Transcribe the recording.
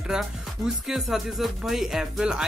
उसके साथ ही साथ भाई एप्पल।